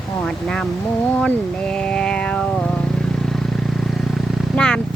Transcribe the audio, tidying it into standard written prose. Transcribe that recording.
ฮอดน้ำมูลแล้ว น้ำ